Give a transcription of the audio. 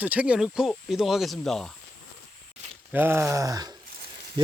챙겨 넣고 이동하겠습니다. 야.